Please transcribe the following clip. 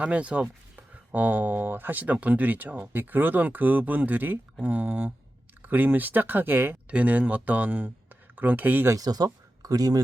하면서 사시던 분들이죠. 그러던 그분들이 그림을 시작하게 되는 어떤 그런 계기가 있어서 그림을